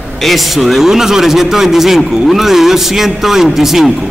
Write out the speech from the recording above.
Eso, de 1 sobre 125. 1 dividido 125.